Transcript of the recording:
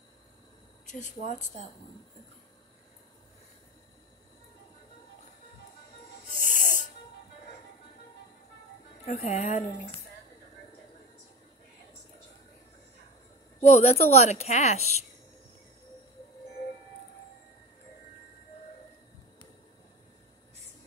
Just watch that one. Okay, I had enough. Whoa, that's a lot of cash.